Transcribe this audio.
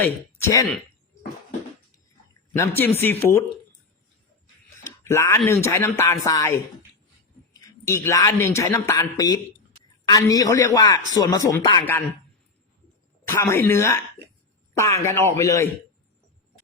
เช่น น้ำจิ้มซีฟู้ด ร้านหนึ่งใช้น้ำตาลทราย อีกร้านหนึ่งใช้น้ำตาลปี๊บ อันนี้เขาเรียกว่าส่วนผสมต่างกัน ทำให้เนื้อ ต่างกันออกไปเลย